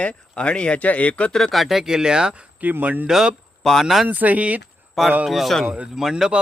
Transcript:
आणि ह्याच्या एकत्र काठ्या केल्या की मंडप पानांसहित Partition. मंडपा.